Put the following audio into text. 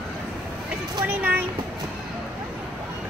It's a 29.